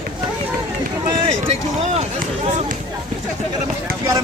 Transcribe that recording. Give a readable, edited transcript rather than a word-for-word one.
Come on, you take too long. That's the problem. You gotta.